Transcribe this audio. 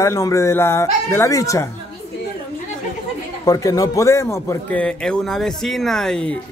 El nombre de la bicha. Porque no podemos, porque es una vecina y